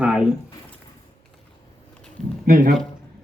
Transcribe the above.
าย นี่ครับ